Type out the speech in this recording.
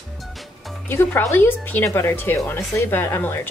You could probably use peanut butter too, honestly, but I'm allergic.